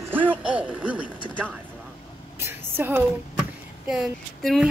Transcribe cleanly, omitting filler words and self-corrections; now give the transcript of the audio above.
We're all willing to die for our So then we